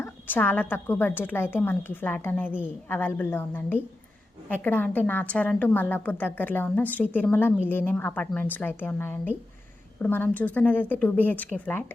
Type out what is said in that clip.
చాలా తక్కువ బడ్జెట్లో అయితే మనకి ఫ్లాట్ అనేది అవైలబుల్లో ఉందండి. ఎక్కడ అంటే నాచారం టు మల్లాపూర్ దగ్గరలో ఉన్న శ్రీ తిరుమల మిలీనియం అపార్ట్మెంట్స్లో అయితే ఉన్నాయండి. ఇప్పుడు మనం చూస్తున్నది అయితే 2 BHK flat.